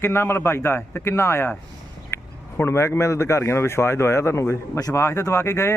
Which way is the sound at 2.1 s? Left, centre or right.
Left.